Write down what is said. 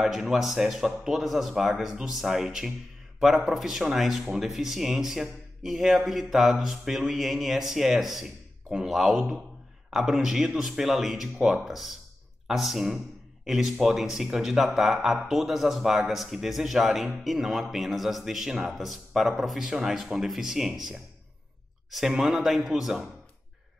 No acesso a todas as vagas do site para profissionais com deficiência e reabilitados pelo INSS, com laudo, abrangidos pela Lei de Cotas. Assim, eles podem se candidatar a todas as vagas que desejarem e não apenas as destinadas para profissionais com deficiência. Semana da Inclusão.